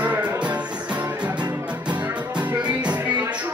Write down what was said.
Please be true.